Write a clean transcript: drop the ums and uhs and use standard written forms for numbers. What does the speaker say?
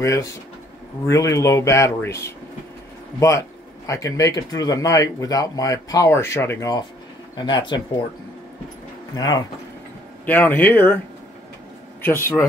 With really low batteries. But I can make it through the night without my power shutting off, and that's important. Now, down here, just for